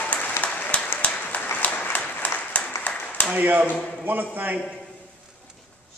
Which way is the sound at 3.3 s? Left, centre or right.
Right.